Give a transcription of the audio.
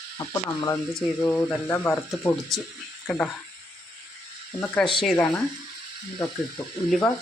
അപ്പോൾ നമ്മളെന്ത് ചെയ്തു, ഇതെല്ലാം വറുത്ത് പൊടിച്ചു കണ്ടോ, ഒന്ന് ക്രഷ് ചെയ്താണ് ഇതൊക്കെ ഇട്ടു. ഉലുവ.